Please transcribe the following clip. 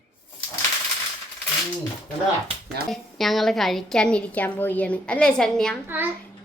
ഞങ്ങൾ കഴിക്കാനിരിക്കാൻ പോവുകയാണ് അല്ലേ ശരണ്യ?